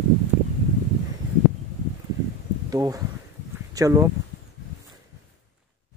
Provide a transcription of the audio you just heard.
तो चलो अब।